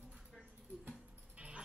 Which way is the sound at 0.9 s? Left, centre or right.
Right.